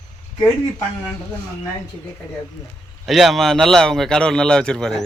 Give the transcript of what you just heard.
கெடுதி பண்ணணுன்றதை நான் நினச்சதே கிடையாதுங்க. ஐயா நல்லா உங்கள் கடவுள் நல்லா வச்சுருப்பாரு.